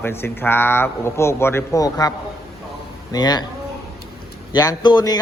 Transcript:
เป็นสินค้าอุปโภคบริโภคครับ นี่ฮะ อย่างตู้นี้